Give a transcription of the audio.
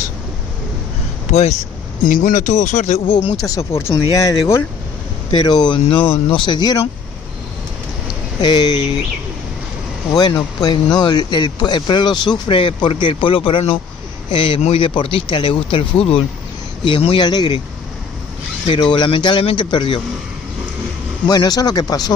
Pues ninguno tuvo suerte, hubo muchas oportunidades de gol, pero no se dieron. Bueno, pues no, el pueblo sufre porque el pueblo peruano es muy deportista, le gusta el fútbol y es muy alegre, pero lamentablemente perdió. Bueno, eso es lo que pasó.